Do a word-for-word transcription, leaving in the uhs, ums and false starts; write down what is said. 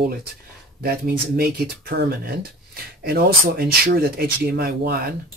It. That means make it permanent. And also ensure that H D M I one.